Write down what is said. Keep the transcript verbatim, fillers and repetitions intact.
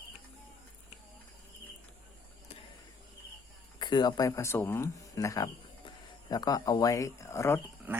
คือเอาไปผสมนะครับ แล้วก็เอาไว้รดนะ